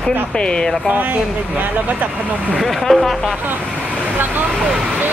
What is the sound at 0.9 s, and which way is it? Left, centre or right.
Speech, right.